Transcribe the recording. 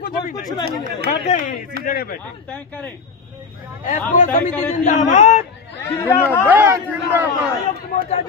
कुछ नहीं। बैठे इसी जगह बैठे। तय करें। समिति जिंदाबाद जिंदाबाद जिंदाबाद। संयुक्त मोर्चा।